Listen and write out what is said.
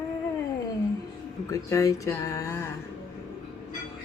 ดูใกล้ๆจ้า